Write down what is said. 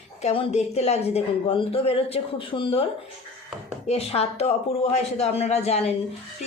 কেমন দেখতে লাগছে দেখুন, গন্ধ তো বেরোচ্ছে খুব সুন্দর, এর স্বাদ তো অপূর্ব হয়, সে তো আপনারা জানেন।